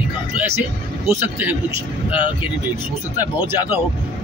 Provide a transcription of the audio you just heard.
तो ऐसे हो सकते हैं कुछ कैंडिडेट्स, हो सकता है बहुत ज़्यादा हो।